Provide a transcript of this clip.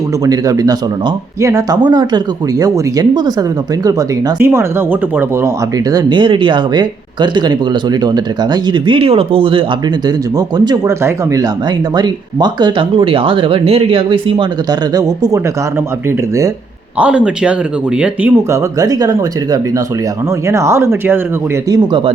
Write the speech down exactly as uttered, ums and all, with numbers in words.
உண்டு பண்ணியிருக்கு அப்படின்னு தான் சொல்லணும். ஏன்னா தமிழ்நாட்டில் இருக்கக்கூடிய ஒரு எண்பது சதவீதம் பெண்கள் பார்த்தீங்கன்னா சீமானுக்கு தான் ஓட்டு போட போகிறோம் அப்படின்றத நேரடியாகவே கருத்து கணிப்புகளில் சொல்லிட்டு வந்துட்டு இருக்காங்க. இது வீடியோவில் போகுது அப்படின்னு தெரிஞ்சுமோ கொஞ்சம் கூட தயக்கம் இல்லாமல் இந்த மாதிரி மக்கள் தங்களுடைய ஆதரவை நேரடியாகவே சீமானுக்கு தர்றதை ஒப்புக்கொண்ட காரணம் அப்படின்றது ஆளுங்கட்சியாக இருக்கக்கூடிய திமுகவை கதி கலங்க வச்சிருக்கு அப்படின்னு தான் சொல்லி ஆகணும். ஏன்னா ஆளுங்கட்சியாக இருக்கக்கூடிய திமுக.